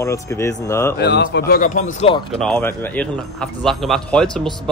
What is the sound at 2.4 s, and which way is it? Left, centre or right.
Speech, centre.